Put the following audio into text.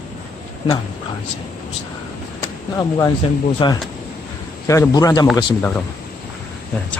나무관세음보살, 나무관세음보살. 제가 좀 물을 한 잔 먹겠습니다. 그럼. 네, 자.